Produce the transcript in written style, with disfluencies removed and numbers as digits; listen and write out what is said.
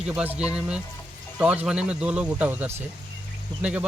के pass गए में torch बने में दो लोग उठा उधर से। उठने के बाद।